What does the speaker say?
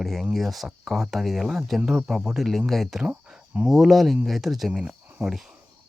ನೋಡಿ ಹೆಂಗಿದೆ, ಸಖತ್ತಾಗಿದೆಯಲ್ಲ. General property, ಲಿಂಗಾಯತರು, ಮೂಲ ಲಿಂಗಾಯತರ ಜಮೀನು ನೋಡಿ.